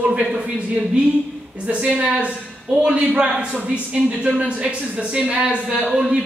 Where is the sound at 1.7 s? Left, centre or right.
Right.